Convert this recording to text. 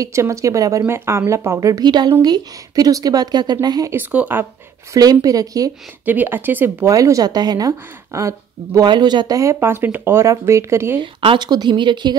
1 चम्मच के बराबर मैं आंवला पाउडर भी डालूंगी। फिर उसके बाद क्या करना है, इसको आप फ्लेम पे रखिए। जब ये अच्छे से बॉयल हो जाता है ना, बॉयल हो जाता है, 5 मिनट और आप वेट करिए, आंच को धीमी रखिएगा।